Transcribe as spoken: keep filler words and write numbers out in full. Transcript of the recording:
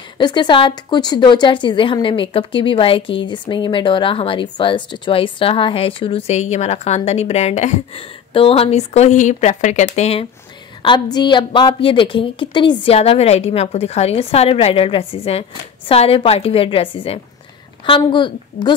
उसके साथ कुछ दो चार चीज़ें हमने मेकअप की भी बाय की, जिसमें ये मेडोरा हमारी फ़र्स्ट चॉइस रहा है शुरू से, ये हमारा ख़ानदानी ब्रांड है तो हम इसको ही प्रेफर करते हैं। अब जी अब आप ये देखेंगे कितनी ज़्यादा वैरायटी मैं आपको दिखा रही हूँ। सारे ब्राइडल ड्रेसेस हैं, सारे party wear dresses हैं। हम।